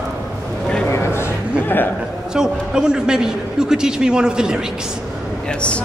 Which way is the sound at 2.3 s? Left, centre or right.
Centre.